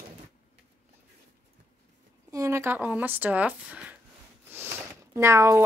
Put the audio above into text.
And I got all my stuff. Now,